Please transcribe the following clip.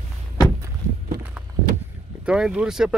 Então a Endurance é para